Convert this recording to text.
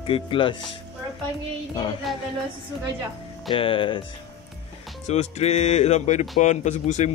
Ke kelas. Orang panggil ini adalah laluan susu gajah. Yes. So straight sampai depan, lepas tu pusing.